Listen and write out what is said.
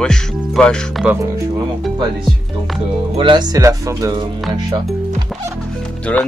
Ouais, je suis vraiment pas déçu. Donc voilà, c'est la fin de mon achat de.